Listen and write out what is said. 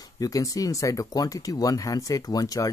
You can see inside the quantity, one handset, one charger.